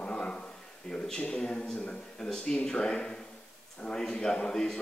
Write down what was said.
On. You know, the chickens and the steam train. And I usually got one of these.